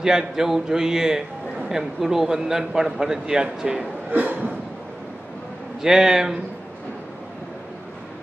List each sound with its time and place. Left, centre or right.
0.0 s a man's voice: centre
4.1 s a sound: right
5.8 s a man's voice: centre